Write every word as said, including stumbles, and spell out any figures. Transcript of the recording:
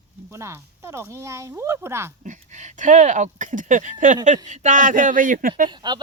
พุ่นน่ะตาดอกใหญ่ๆหูยพุ่นน่ะ เธอเอาเธอเธอตาเธอไปอยู่ เอา